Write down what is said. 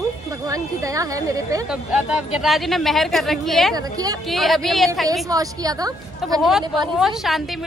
भगवान की दया है मेरे पे। तो गिरिराज जी ने मेहर कर रखी है कि अभी ये फेस वॉश किया था तो बहुत बहुत शांति।